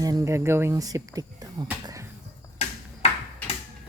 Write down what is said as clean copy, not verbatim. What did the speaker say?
Yan, gagawing septic tank.